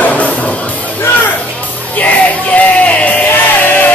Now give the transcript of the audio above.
Yeah, yeah!